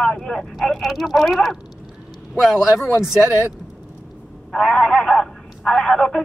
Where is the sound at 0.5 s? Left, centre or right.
Centre.